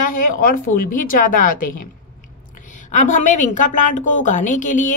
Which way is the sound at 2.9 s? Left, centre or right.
Left.